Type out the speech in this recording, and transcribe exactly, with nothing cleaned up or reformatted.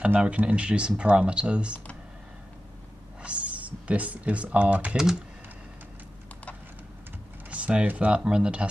And now we can introduce some parameters. This is our key. Save that and run the test.